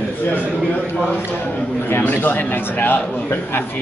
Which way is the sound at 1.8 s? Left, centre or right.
Left.